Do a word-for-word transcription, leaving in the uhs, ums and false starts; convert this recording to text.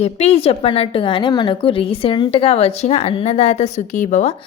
చెప్పి చెప్పనట్టుగానే మనకు రీసెంట్గా వచ్చిన అన్నదాత సుఖీభవ.